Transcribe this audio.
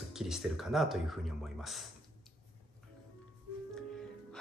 すっきりしてるかなというふうに思います。